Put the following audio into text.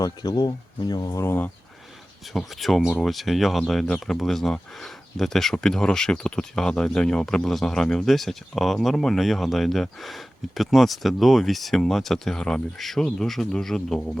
Кіло у нього грона в цьому році. Ягода йде приблизно, де те, що підгорошив, то тут ягода йде в нього приблизно грамів 10, а нормальна ягода йде від 15 до 18 грамів, що дуже-дуже добре.